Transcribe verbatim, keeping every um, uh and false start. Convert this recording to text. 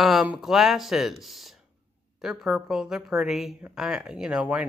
Um, glasses. They're purple. They're pretty. I, you know, why